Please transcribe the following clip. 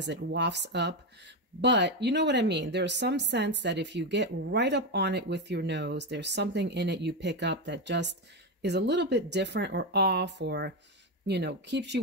It wafts up. But you know what I mean? There's some sense that if you get right up on it with your nose, there's something in it you pick up that just is a little bit different or off, or, you know, keeps you